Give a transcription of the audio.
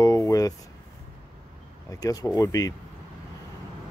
With, I guess, what would be